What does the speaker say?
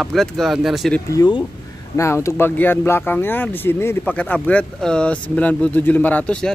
Upgrade ke antena Siriview. Nah, untuk bagian belakangnya di sini di paket upgrade 97.500 ya.